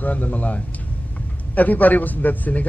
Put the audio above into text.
Burn them alive. Everybody was in that synagogue.